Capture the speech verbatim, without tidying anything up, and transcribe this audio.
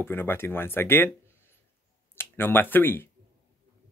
Open the batting once again. Number three.